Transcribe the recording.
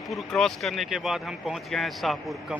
Cross करने के बाद हम पहुंच गए हैं शाहपुर कम।